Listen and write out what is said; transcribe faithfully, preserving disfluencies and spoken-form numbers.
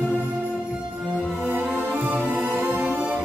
(no speech)